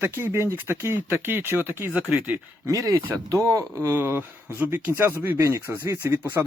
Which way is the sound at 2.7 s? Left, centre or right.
Right.